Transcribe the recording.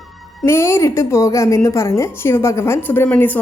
നേരിട്ട് പോകാമെന്ന് പറഞ്ഞ് ശിവഭഗവാൻ സുബ്രഹ്മണ്യ.